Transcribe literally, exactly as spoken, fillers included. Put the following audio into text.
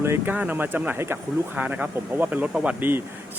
เลยกล้านำมาจำหน่ายให้กับคุณลูกค้านะครับผมเพราะว่าเป็นรถประวัติดี